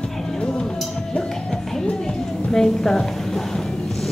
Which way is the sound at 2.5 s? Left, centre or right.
Centre.